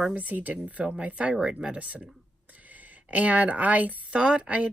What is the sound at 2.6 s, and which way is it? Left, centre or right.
Speech, right.